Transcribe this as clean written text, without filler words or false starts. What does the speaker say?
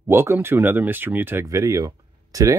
Welcome to another Mr. Mutek video. Today